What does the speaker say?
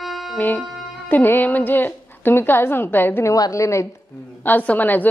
मी तिने म्हणजे तुम्ही काय सांगताय, तिने वारले नाहीत असं म्हणायचं.